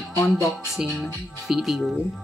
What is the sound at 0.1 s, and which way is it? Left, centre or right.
Speech, left.